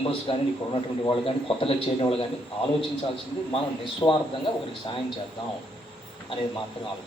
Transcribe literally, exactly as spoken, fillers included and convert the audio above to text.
Members కానీ, ఇక్కడ ఉన్నటువంటి వాళ్ళు కానీ, కొత్తగా చేరిన వాళ్ళు కానీ ఆలోచించాల్సింది మనం నిస్వార్థంగా ఒకరికి సాయం చేద్దాం అనేది మాత్రమే ఆలోచించాలి.